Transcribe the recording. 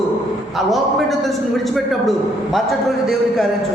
ఆ లోపం ఏంటో తెలుసుకుని విడిచిపెట్టినప్పుడు మరుసటి రోజు దేవుని కార్యం.